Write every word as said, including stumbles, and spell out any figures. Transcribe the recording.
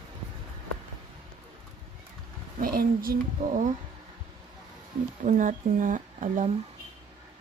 May engine po oh. Hindi po natin na alam.